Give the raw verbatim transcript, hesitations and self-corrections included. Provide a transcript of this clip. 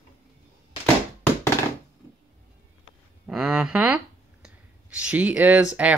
Mm-hmm. She is a